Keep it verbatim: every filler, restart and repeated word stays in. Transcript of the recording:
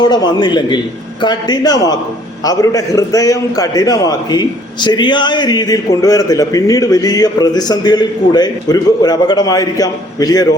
വന്നില്ലെങ്കിൽ കഠിനമാക്കും. അവരുടെ ഹൃദയം കഠിനമാക്കി ശരിയായ രീതിയിൽ കൊണ്ടുവരത്തില്ല. പിന്നീട് വലിയ പ്രതിസന്ധികളിൽ കൂടെ ഒരു ഒരു അപകടമായിരിക്കാം, വലിയ.